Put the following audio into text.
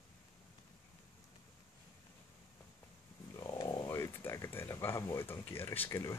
Oi, pitääkö tehdä vähän voiton kieriskelyä?